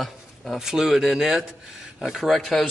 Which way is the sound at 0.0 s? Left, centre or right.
Centre.